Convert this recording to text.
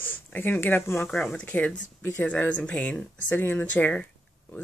I couldn't get up and walk around with the kids because I was in pain. Sitting in the chair was